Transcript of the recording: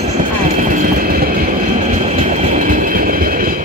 ʻae.